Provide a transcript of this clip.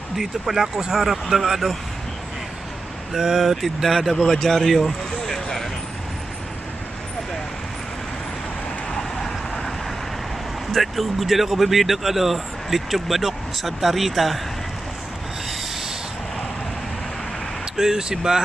Dito pala ako sa harap ng ano, na tindahan ng mga dyaryo. Diyan ako bibili ng ano, lechong manok, Santa Rita. Ayun, simbahan.